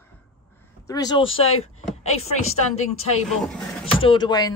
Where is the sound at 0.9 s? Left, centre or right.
Centre.